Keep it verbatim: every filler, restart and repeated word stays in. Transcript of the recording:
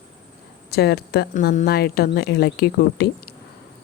ചേർത്ത് നന്നായിട്ടൊന്ന് ഇളക്കി കൂട്ടി.